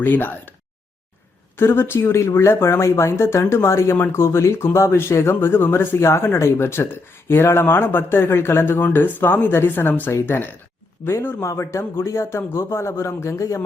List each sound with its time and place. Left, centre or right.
0.0 s speech: left
1.5 s speech: left